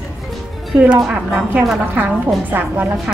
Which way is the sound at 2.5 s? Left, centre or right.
Right.